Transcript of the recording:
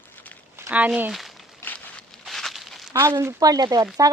आणि अजून पडल्या ते.